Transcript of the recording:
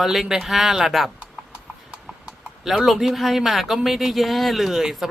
เร่งได้ 5 ระดับ แล้วลมที่ให้มาก็ไม่ได้แย่เลยสำ